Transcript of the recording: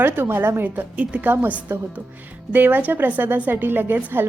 तुम्हाला मिळतं, इतका मस्त होतो. देवाच्या प्रसादासाठी लगेच हलवा.